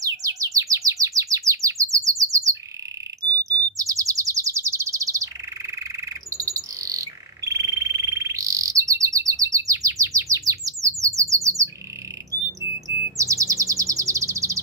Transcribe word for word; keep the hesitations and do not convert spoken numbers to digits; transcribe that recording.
(no speech)